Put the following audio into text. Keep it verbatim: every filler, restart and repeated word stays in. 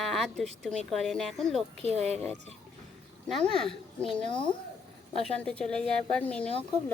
আর দুষ্টুমি করে না, এখন লক্ষ্মী হয়ে গেছে। না মা, মিনু বসন্ত চলে যাওয়ার পর মিনুও খুব।